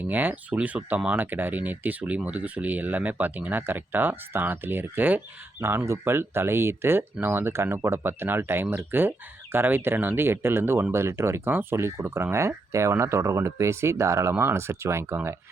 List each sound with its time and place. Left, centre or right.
0.0 s speech: right